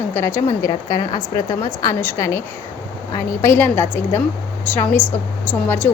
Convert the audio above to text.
शंकराच्या मंदिरात, कारण आज प्रथमच अनुष्काने आणि पहिल्यांदाच एकदम श्रावणी सोमवारचे.